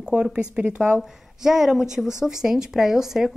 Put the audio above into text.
Corpo espiritual já era motivo suficiente para eu ser